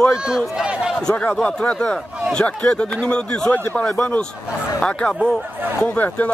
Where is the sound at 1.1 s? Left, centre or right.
Centre.